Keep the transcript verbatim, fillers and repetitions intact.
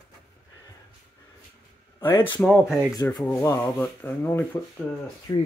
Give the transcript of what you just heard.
I had small pegs there for a while, but I can only put uh, three.